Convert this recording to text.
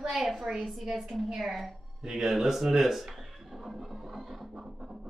Play it for you so you guys can hear. Here you go. Listen to this.